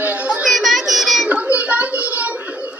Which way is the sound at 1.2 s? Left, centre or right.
Right.